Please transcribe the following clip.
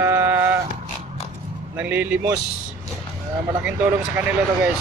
Nanglilimos. Malaking tulong sa kanila to, guys.